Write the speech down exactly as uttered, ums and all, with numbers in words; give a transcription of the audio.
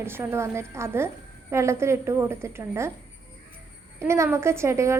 മേടിച്ചുകൊണ്ട് വന്നിട്ട് അത് വെള്ളത്തിലിട്ട് കൊടുത്തിട്ടുണ്ട്. ഇനി നമുക്ക് ചെടികൾ.